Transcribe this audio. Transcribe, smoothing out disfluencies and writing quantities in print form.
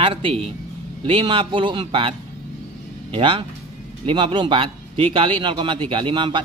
Berarti 54 ya, 54 dikali 0,3, 54.